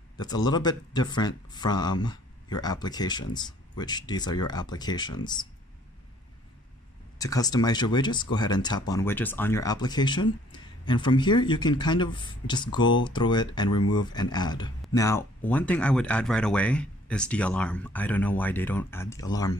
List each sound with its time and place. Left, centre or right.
0.2 s speech: centre
7.2 s speech: centre